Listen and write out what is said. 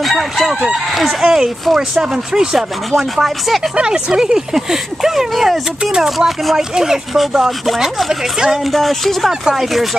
Park Shelter is A4737156. Hi, sweetie. Come here, Mia is a female black and white English Bulldog blend, and she's about 5 years old.